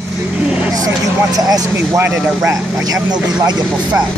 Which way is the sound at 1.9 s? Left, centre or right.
Right.